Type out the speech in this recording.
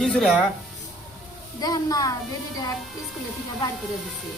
কি রে? দেখেন না, বেটিটা স্কুলে থেকে বাইর করে দিছে।